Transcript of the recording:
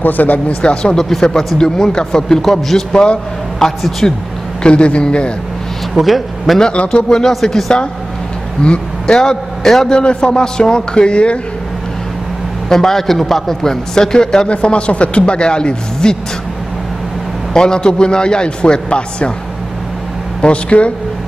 Conseil d'administration, donk li fè pati de moun k ap fè pil kòb jis pa atitid ke l te vin genyen. Ok? Maintenant, l'entrepreneur, se ki sa? Ère de l'information kreye yon bagay ke nou pa konprann. C'est que ère de l'information fè tout bagay ale vit. Or, l'entrepreneuriat, il faut être patient. Paske.